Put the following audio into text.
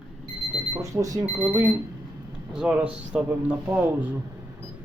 Так, пройшло 7 хвилин. Зараз ставимо на паузу.